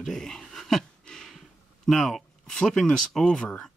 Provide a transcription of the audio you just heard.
Today. Now, flipping this over,